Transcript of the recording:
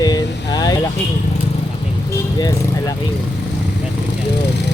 Ay alaking. Yes, alaking. Yun.